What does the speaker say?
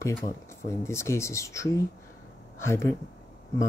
Okay, for in this case is 3 HybridMon